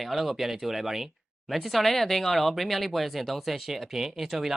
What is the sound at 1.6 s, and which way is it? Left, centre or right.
Speech, centre.